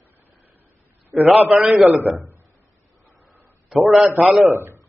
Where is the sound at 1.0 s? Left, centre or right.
Right.